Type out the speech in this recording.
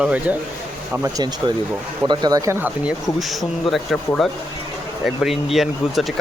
হয়ে যায়, আমরা চেঞ্জ করে দিব। প্রোডাক্টটা দেখেন হাতে নিয়ে, খুবই সুন্দর একটা প্রোডাক্ট, একবার ইন্ডিয়ান গুজরাটি।